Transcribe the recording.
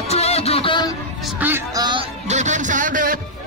যখন সাউন্ড।